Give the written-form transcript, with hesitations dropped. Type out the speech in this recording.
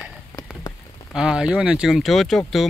아, 이거는 지금 저쪽 더.